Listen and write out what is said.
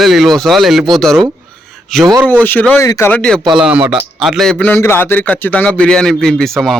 నీళ్ళు పోస్తారు, వాళ్ళు వెళ్ళిపోతారు. ఎవరు పోసిరో ఇది కరెక్ట్ చెప్పాలన్నమాట. అట్లా చెప్పిన రాత్రి ఖచ్చితంగా బిర్యానీ తినిపిస్తాం మనం.